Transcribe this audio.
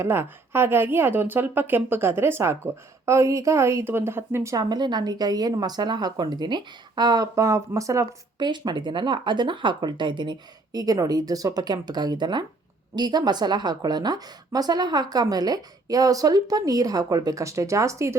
ಹಾಗಾಗಿ ಅದೊಂದು ಸ್ವಲ್ಪ ಕೆಂಪಗಾದರೆ ಸಾಕು. ಈಗ ಇದು ಒಂದು 10 ನಿಮಿಷ ಆದಮೇಲೆ ನಾನೀಗ ಏನು ಮಸಾಲ ಹಾಕ್ಕೊಂಡಿದ್ದೀನಿ, ಮಸಾಲ ಪೇಸ್ಟ್ ಮಾಡಿದ್ದೀನಲ್ಲ, ಅದನ್ನು ಹಾಕ್ಕೊಳ್ತಾ ಇದ್ದೀನಿ. ಈಗ ನೋಡಿ, ಇದು ಸ್ವಲ್ಪ ಕೆಂಪಗಾಗಿದೆಲ್ಲ. ಈಗ ಮಸಾಲ ಹಾಕ್ಕೊಳ್ಳೋಣ. ಮಸಾಲ ಹಾಕಾಮೇಲೆ ಸ್ವಲ್ಪ ನೀರು ಹಾಕ್ಕೊಳ್ಬೇಕಷ್ಟೇ, ಜಾಸ್ತಿ ಇದು.